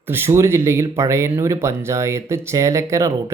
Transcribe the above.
തൃശ്ശൂർ ജില്ലയിൽ പഴയന്നൂർ പഞ്ചായത്ത് ചേലക്കര റൂട്ടിൽ.